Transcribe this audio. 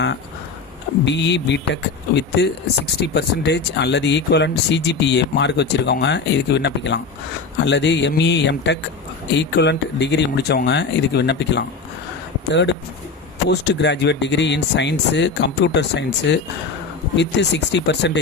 BE BTech with 60% அல்லது equivalent CGPA mark வச்சுருக்கவங்க இதுக்கு விண்ணப்பிக்கலாம். அல்லது ME MTech equivalent degree முடித்தவங்க இதுக்கு விண்ணப்பிக்கலாம். Third, post graduate degree in science, computer science with 60%.